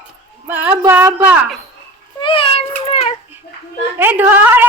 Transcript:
বাবা বা, এই ধর।